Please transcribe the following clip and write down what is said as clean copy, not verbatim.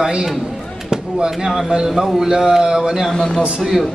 هو نعم المولى ونعم النصير.